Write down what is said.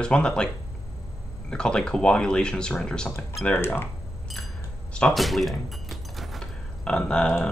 There's one that like, they're called like coagulation syringe or something. There you go. Stop the bleeding. And then.